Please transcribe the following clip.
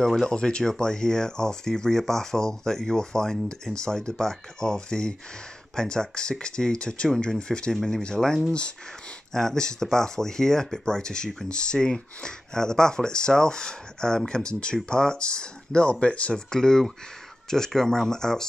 A little video by here of the rear baffle that you will find inside the back of the Pentax 60 to 250mm lens. This is the baffle here, a bit bright as you can see. The baffle itself comes in two parts, little bits of glue just going around the outside.